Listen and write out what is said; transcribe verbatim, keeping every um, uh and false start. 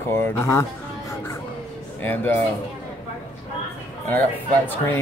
Cord. Uh-huh. And uh, and I got flat screen.